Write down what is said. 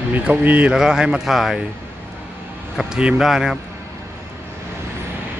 มีเก้าอี้แล้วก็ให้มาถ่าย กับทีมได้นะครับ